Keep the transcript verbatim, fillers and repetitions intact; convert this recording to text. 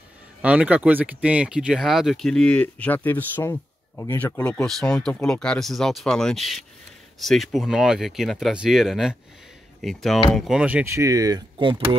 A única coisa que tem aqui de errado é que ele já teve som. Alguém já colocou som, então colocaram esses alto-falantes seis por nove aqui na traseira, né? Então, como a gente comprou